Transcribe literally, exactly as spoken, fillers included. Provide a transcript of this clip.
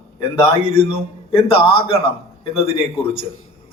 എന്തായിരുന്നു, എന്താകണം എന്നതിനെക്കുറിച്ച്.